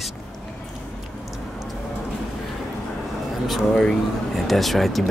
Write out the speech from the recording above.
I'm sorry. Yeah, that's right. You